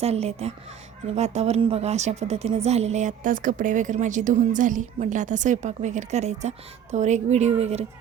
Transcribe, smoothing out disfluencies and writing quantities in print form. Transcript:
चालले त्या. आणि वातावरण बघा अशा पद्धतीनं झालेलं आहे. आत्ताच कपडे वगैरे माझी धुवून झाली. म्हटलं आता स्वयंपाक वगैरे करायचा, तर एक व्हिडिओ वगैरे.